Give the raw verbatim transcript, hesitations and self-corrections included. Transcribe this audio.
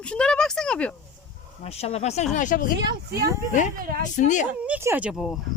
Şunlara baksana bir. Maşallah baksana şuna aşağı bakayım. Siyah, siyah biberleri. Şimdi Ne ki acaba o?